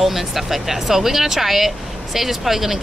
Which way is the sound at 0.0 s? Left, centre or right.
Centre.